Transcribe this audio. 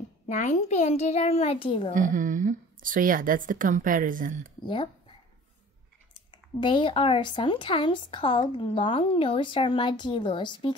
Nine-banded armadillo. So yeah, that's the comparison. Yep. They are sometimes called long-nosed armadillos.